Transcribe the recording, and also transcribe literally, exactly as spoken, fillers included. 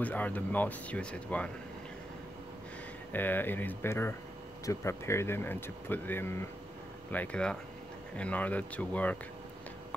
Are the most used one. Uh, it is better to prepare them and to put them like that in order to work.